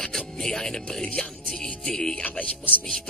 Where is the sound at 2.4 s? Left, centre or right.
Left.